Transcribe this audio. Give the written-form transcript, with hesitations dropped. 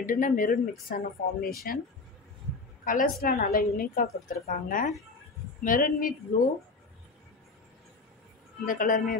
ரெட்டுன்னா maroon மிக்ஸான combination. கலர்ஸ்லாம் நல்லா யூனிக்காக கொடுத்துருக்காங்க. Maroon with blue, இந்த கலருமே.